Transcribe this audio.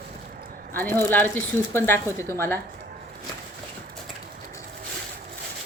आणि हो, लाडूचे शूज पण दाखवते तुम्हाला.